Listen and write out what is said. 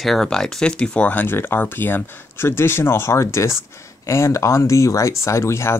Terabyte 5400 RPM traditional hard disk, and on the right side we have